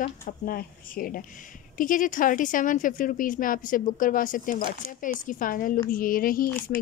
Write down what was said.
अपना शेड है, ठीक है जी। 3750 रुपीज़ में आप इसे बुक करवा सकते हैं व्हाट्सएप पे। इसकी फ़ाइनल लुक ये रही। इसमें।